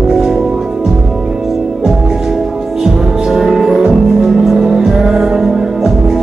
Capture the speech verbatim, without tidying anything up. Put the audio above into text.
Trying to tangle from your hair.